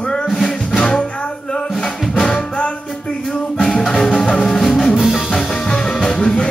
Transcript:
Work is long out luck if you don't about if you be a.